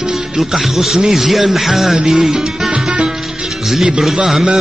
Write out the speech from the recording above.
القح غصني زيان حالي، غزلي برضاه ما.